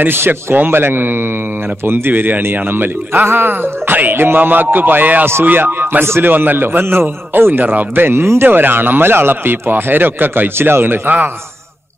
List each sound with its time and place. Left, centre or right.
0.0 s a man's voice: right
6.2 s a man's voice: right